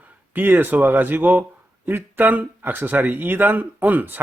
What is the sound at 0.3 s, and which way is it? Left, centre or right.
A man's voice, right.